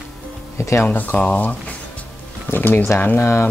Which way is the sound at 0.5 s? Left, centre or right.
Left.